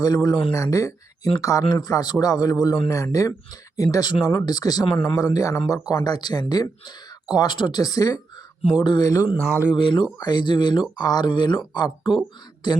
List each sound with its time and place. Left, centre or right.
0.0 s speech: left
5.9 s speech: left
7.3 s speech: left
8.8 s speech: left
9.4 s speech: right
9.8 s speech: left
10.2 s speech: left